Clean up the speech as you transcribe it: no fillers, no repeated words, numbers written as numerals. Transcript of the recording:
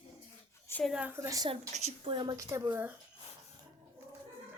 Şöyle arkadaşlar, küçük boyama kitabı.